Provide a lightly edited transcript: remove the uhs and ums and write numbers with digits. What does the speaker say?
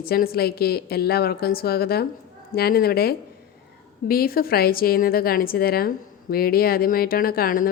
കിച്ചൺസിലേക്ക് എല്ലാവർക്കും സ്വാഗതം. ഞാനിന്നിവിടെ ബീഫ് ഫ്രൈ ചെയ്യുന്നത് കാണിച്ചു തരാം. വീഡിയോ ആദ്യമായിട്ടാണ് കാണുന്നത്.